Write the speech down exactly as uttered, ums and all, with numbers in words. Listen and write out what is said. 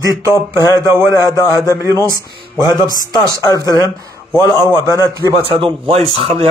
Des top هذا ولا هذا، هذا مليون ونص وهذا ب ستاش ألف درهم. ولا أروع بنات اللي بغات هادو الله يسخر ليها.